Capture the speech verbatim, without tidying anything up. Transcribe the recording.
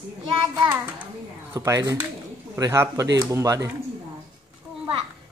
Ya ada. Supaya dia rehat pada bomba dia. Bomba.